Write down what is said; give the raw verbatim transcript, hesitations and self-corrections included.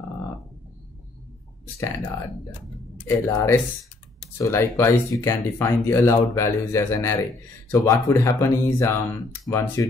Uh, standard L R S. So likewise, you can define the allowed values as an array. So what would happen is um, once you